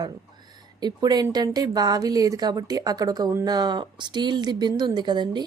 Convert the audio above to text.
ఇప్పుడు ఏంటంటే బావి లేదు కాబట్టి అక్కడ ఒక ఉన్న స్టీల్ది బిందు ఉంది కదండి.